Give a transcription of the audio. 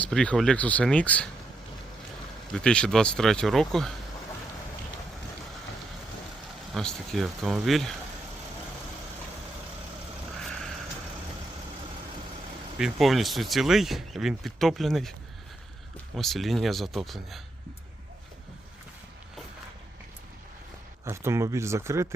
Приїхав Lexus NX 2023 року. Ось такий автомобіль. Він повністю цілий, він підтоплений. Ось і лінія затоплення. Автомобіль закритий.